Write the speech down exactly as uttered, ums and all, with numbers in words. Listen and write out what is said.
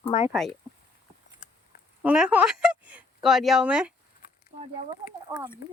ไม้ไผ่ นะ ก่อเดียวไหม ก่อเดียวว่าท่านได้อ้อม